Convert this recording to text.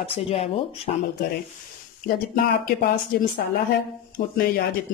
से जो है वो शामिल करें, या जितना आपके पास जो मसाला है उतने या जितना।